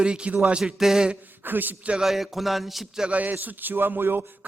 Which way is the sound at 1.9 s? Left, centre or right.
Centre.